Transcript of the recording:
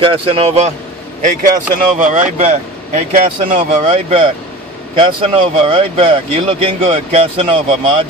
Casanova. Hey, Casanova, right back. Hey, Casanova, right back. Casanova, right back. You looking good, Casanova. My